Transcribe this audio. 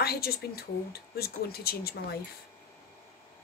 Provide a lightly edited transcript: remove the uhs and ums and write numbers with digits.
I had just been told was going to change my life.